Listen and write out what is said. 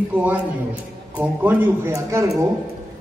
Años con cónyuge a cargo.